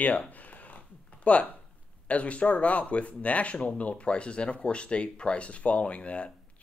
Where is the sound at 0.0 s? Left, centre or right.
Left.